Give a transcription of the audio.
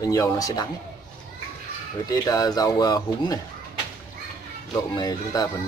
Nhiều nó sẽ đắng. Với tí rau húng này, đậu này chúng ta phải.